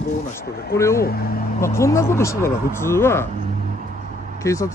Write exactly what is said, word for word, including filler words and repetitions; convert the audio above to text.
暴な人で、これを、まあ、こんなことしてたら普通は警察。